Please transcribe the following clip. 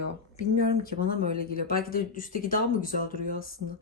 Bilmiyorum ki, bana mı öyle geliyor? Belki de üstteki daha mı güzel duruyor aslında.